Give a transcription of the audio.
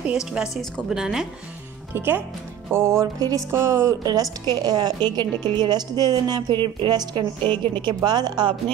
Paste वैसे इसको बनाना है, ठीक है। और फिर इसको रेस्ट के 1 घंटे के लिए रेस्ट दे देना है। फिर रेस्ट कर 1 घंटे के बाद आपने।